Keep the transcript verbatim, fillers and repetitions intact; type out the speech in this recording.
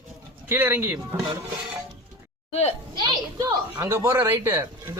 கீழே இறங்கி அங்க போற ரைட்டு.